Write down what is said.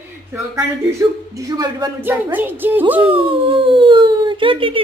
So can you ঢিসুম ঢিসুম everyone with that one?